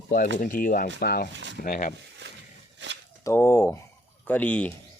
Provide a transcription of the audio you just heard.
ปล่อยพื้นที่ว่างเปล่านะครับ โต ก็ดี